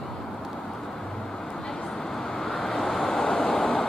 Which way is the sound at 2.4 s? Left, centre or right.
Centre.